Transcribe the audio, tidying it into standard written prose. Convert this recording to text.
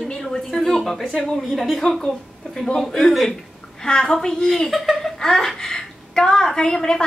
ไม่รู้จริง สรุปอะไม่ใช่วงนี้นะที่เข้ากลุ่มแต่เป็นวงอื่น หาเข้าไปอีกอ่ะ ก็ใครที่ยังไม่ได้ฟัง